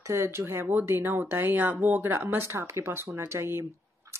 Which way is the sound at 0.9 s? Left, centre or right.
Right.